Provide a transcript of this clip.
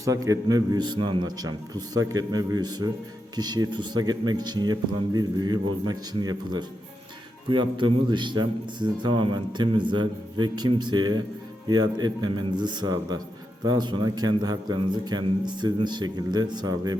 Tutsak etme büyüsünü anlatacağım. Tutsak etme büyüsü, kişiyi tutsak etmek için yapılan bir büyüyü bozmak için yapılır. Bu yaptığımız işlem sizi tamamen temizler ve kimseye biat etmemenizi sağlar. Daha sonra kendi haklarınızı kendi istediğiniz şekilde sağlayabilirsiniz.